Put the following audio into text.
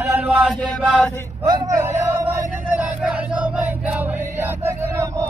الواجبات. وانت يا ماجد لك عزوم قوية تكرم.